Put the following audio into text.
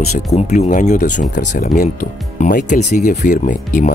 Se cumple un año de su encarcelamiento. Maykel sigue firme y